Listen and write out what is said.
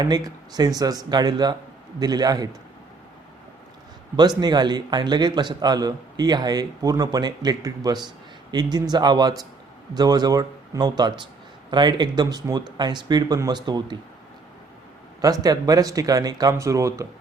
अनेक सेन्सर्स गाडीला दिलेले आहेत. बस निघाली आणि लगेच लक्षात आलं, ही आहे पूर्णपणे इलेक्ट्रिक बस. इंजिनचा आवाज जवळजवळ नव्हताच. राईड एकदम स्मूथ आणि स्पीड पण मस्त होती. रस्त्यात बऱ्याच ठिकाणी काम सुरू होतं.